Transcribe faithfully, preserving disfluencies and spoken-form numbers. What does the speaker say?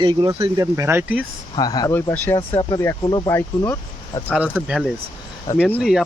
এইগুলো হচ্ছে Indian varieties. হ্যাঁ হ্যাঁ আর ওই পাশে আছে আপনার একলো বাইকুনোর, আচ্ছা আর আছে ভ্যালেজ। আচ্ছা, মেনলি।